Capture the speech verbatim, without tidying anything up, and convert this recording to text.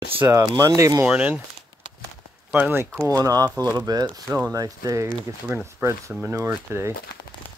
It's uh, Monday morning. Finally cooling off a little bit. Still a nice day. I guess we're gonna spread some manure today.